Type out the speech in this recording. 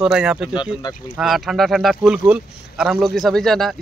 हो रहा है यहाँ पे, क्योंकि हाँ ठंडा ठंडा कूल कूल। और हम लोग ये सभी जो है ना।